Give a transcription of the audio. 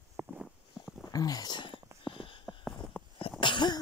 Evet.